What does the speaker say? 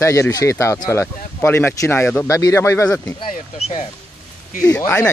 Te egyedül sétálhatsz vele. Pali megcsinálja, bebírja majd vezetni? Lejött a seb. Állj meg!